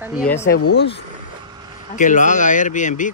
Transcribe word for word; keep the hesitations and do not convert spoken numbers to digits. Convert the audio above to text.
Y ese bus que lo haga Airbnb.